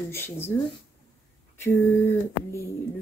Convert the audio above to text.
Chez eux, que le